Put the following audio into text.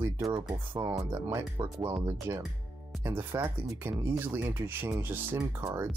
Durable phone that might work well in the gym. And the fact that you can easily interchange the SIM cards.